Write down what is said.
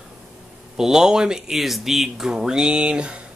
Below him is the green